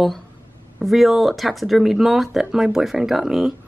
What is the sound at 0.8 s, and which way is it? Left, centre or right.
A woman's voice, centre.